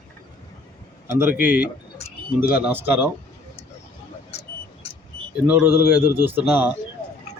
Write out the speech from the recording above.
అందరికీ ముందుగా నమస్కారం. ఎన్నో రోజులుగా ఎదురు చూస్తున్న.